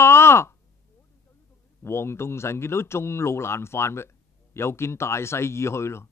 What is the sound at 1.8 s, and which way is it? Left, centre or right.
Speech, left.